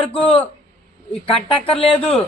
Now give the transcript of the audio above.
వరకు కట్టక్కర్లేదు.